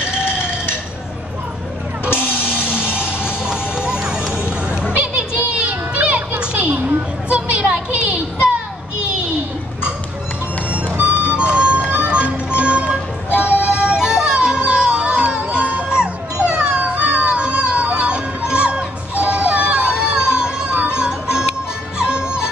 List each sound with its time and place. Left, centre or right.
2.1 s music: right
4.9 s children playing: right
6.4 s a sound: right
11.0 s music: right